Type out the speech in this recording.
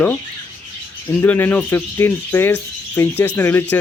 ఇందులో నేను 15 pairs ఫించెస్ని release.